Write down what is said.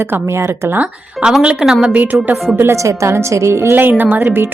கம்மியாக இருக்கலாம். அவங்களுக்கு நம்ம பீட்ரூட்டை ஃபுட்டில் சேர்த்தாலும் சரி, இல்லை இந்த மாதிரி.